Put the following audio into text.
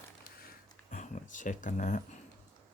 มาเช็คกันนะฮะ